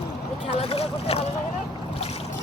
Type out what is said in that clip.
খেলাধুলা করতে ভালো লাগে না?